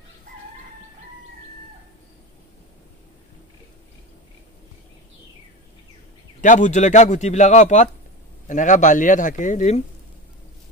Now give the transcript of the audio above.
এতিয়া ভোট জলকীয়া গুটিবিলাকৰ ওপৰত এনেকৈ বালিয়ে ঢাকি দিম।